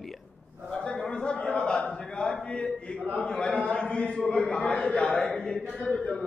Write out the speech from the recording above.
लिया। अच्छा गवर्नर साहब, ये बता दीजिएगा कि एक तो ये वाली चीज हुई, इसको कहा जा रहा है कि ये।